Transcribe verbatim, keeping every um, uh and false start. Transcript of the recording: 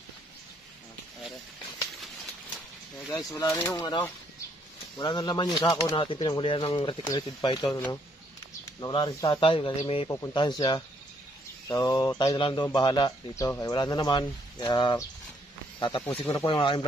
Ah, kaya guys, wala na yung ano, wala na laman yung sako natin pinanghulihan ng reticulated python, ano. Nawala rin si tatay kasi may pupuntahan siya. So tayo na lang doon bahala dito. Ay wala na naman. Kaya tatapusin ko na po yung aking vlog.